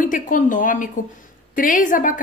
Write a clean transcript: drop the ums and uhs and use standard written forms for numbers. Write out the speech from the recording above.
Muito econômico. 3 abacaxi.